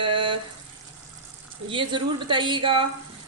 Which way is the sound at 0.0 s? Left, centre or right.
Centre.